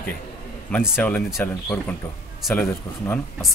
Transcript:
మంచి సేవలు అందించాలని కోరుకుంటూ సెలవు తీసుకుంటున్నాను.